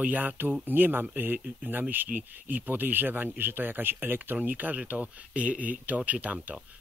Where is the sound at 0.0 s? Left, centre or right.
Right.